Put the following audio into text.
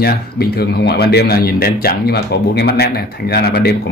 Nha. Bình thường hồng ngoại ban đêm là nhìn đen trắng, nhưng mà có bốn cái mắt led này, thành ra là ban đêm có.